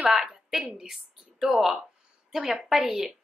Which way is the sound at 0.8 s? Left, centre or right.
Centre.